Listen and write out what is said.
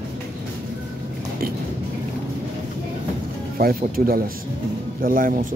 5 for $2. The lime also.